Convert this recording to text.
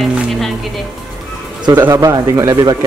Dengan harga dia. So tak sabar tengok Nabil pakai.